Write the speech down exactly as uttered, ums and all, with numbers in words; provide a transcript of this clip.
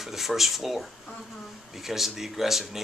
For the first floor Mm-hmm. because of the aggressive nature.